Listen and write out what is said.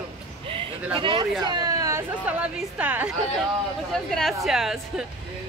Desde la gloria. Gracias, hasta la vista. Adiós. Muchas gracias.